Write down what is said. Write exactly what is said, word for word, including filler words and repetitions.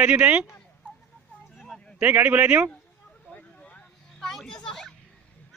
बोलाइदिउँ त्यहीँ त्यहीँ गाडी बोलाइदिउँ।